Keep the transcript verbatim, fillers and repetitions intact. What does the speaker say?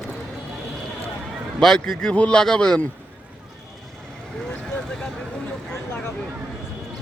ভাই, কি কি ফুল লাগাবেন?